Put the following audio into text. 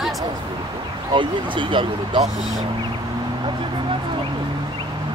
Oh, you said you gotta go to the doctor tomorrow. I just got out of the hospital.